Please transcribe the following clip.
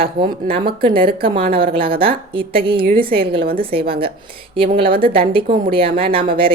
நமக்கு நெருக்கமானவர்களாக தான் இத்தகைய இழி செயல்களை வந்து செய்வாங்க. இவங்களை வந்து தண்டிக்கவும் முடியாமல் நாம் வேறு.